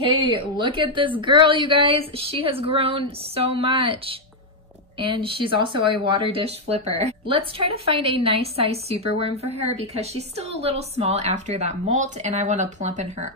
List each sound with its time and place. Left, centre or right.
0.0 s a woman's voice: centre